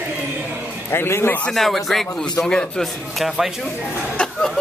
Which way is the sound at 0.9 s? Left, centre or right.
Left.